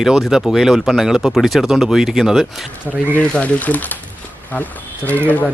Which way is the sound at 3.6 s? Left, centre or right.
Left.